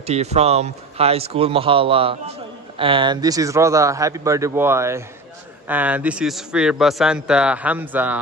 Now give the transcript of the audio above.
From High School Mahala, and this is Raza, happy birthday boy, and this is Fir Basanta Hamza.